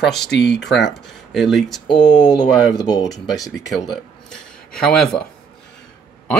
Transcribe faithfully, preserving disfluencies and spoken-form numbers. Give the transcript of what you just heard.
Crusty crap. It leaked all the way over the board and basically killed it. However, I